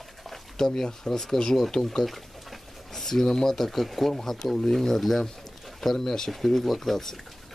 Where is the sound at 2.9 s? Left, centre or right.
Centre.